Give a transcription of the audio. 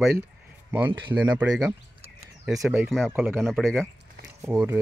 Mobile mount लेना पड़ेगा, ऐसे बाइक में आपको लगाना पड़ेगा। और।